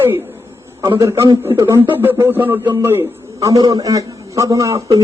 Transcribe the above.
আমাদের কাঙ্ক্ষিত গন্তব্যে পৌঁছানোর জন্যই আমরণ এক সাধনা।